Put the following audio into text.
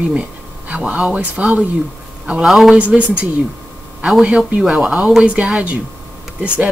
I will always follow you. I will always listen to you. I will help you. I will always guide you. This, that,